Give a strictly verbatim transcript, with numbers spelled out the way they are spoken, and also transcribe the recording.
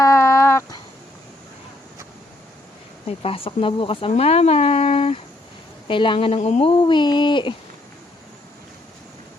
May pasok na bukas ang mama. Kailangan ng umuwi.